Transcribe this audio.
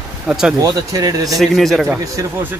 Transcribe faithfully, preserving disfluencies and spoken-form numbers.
अच्छा जी। बहुत अच्छे रेट देते हैं सिग्नेचर का। सिर्फ और सिर्फ।